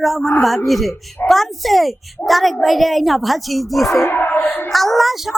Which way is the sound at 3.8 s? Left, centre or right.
Left.